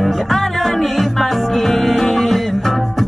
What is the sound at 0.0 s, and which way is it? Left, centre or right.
Music, centre.